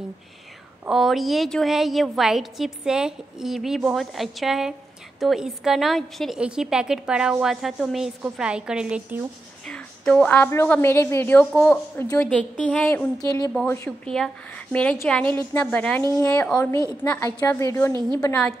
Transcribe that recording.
और ये जो है ये वाइट चिप्स है, ये भी बहुत अच्छा है। तो इसका ना सिर्फ एक ही पैकेट पड़ा हुआ था तो मैं इसको फ्राई कर लेती हूँ। तो आप लोग मेरे वीडियो को जो देखती हैं उनके लिए बहुत शुक्रिया। मेरा चैनल इतना बड़ा नहीं है और मैं इतना अच्छा वीडियो नहीं बनाती।